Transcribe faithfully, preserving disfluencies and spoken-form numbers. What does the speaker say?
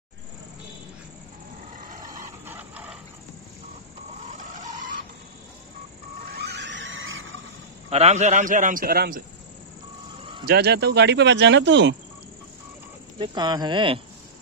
आराम से आराम से आराम से आराम से जा जा, तू गाड़ी पे बैठ जाना तू। देख कहाँ है।